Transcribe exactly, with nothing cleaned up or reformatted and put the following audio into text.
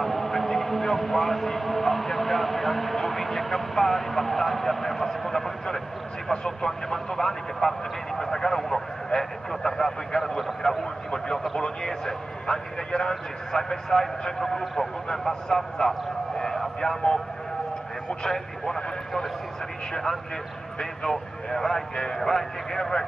Rettilineo, quasi affiancati anche Turrini e Campari, battaglia per la seconda posizione, si fa sotto anche Mantovani che parte bene in questa gara uno, è più attardato in gara due, partirà ultimo il pilota bolognese, anche negli aranci, side by side, centro gruppo con Massazza, eh, abbiamo eh, Mucelli, buona posizione, si inserisce anche, vedo, eh, Reichegger.